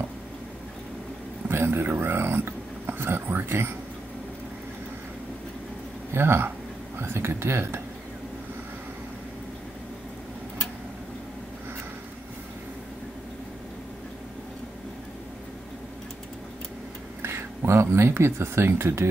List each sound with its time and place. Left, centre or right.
1.5 s speech: right
6.1 s speech: right
17.2 s a sound: right
17.6 s speech: right